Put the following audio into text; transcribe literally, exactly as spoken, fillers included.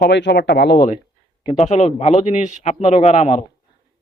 সবাই সবারটা ভালো বলে, কিন্তু আসলে ভালো জিনিস আপনারও আর আমারও।